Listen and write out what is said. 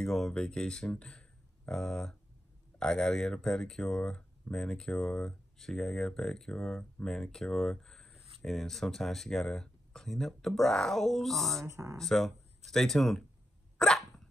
Go on vacation. I gotta get a pedicure, manicure. She gotta get a pedicure, manicure, and then sometimes she gotta clean up the brows. All the time. So stay tuned.